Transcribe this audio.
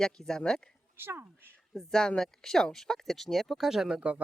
Jaki zamek? Książ. Zamek Książ. Faktycznie, pokażemy go